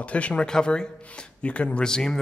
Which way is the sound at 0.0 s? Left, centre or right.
Left.